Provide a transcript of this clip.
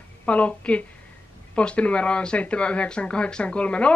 Palokki, postinumero on 79830.